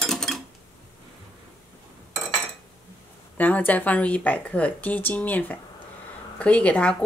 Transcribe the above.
然后再放入100克低筋面粉，可以给它过。